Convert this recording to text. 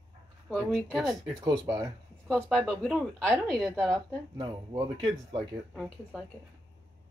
Well, we kind of It's close by. It's close by, but we don't. I don't eat it that often. No, well, the kids like it. Our kids like it.